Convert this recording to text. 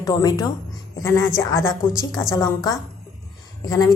Tomato, এখানে আছে আদা কুচি, কাঁচা লঙ্কা। এখানে আমি